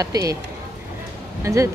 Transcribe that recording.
Ate eh. Andiyan.